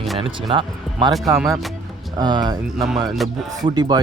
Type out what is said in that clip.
நீங்கள் நினச்சிங்கன்னா மறக்காமல் நம்ம இந்த ஃபூட்டி பாய்.